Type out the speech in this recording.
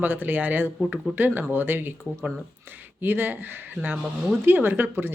பக்கத்தில் யாரையாவது கூட்டு கூட்டு நம்ம உதவிக்கு கூப்பிடணும். இதை நாம் முதியவர்கள் புரிஞ்சு.